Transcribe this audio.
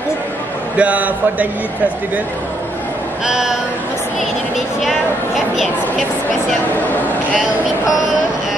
Cook for the Eid festival? Mostly in Indonesia, we have, yes, we have special. We call.